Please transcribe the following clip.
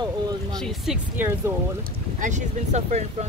Old, Mommy? She's 6 years old. And she's been suffering from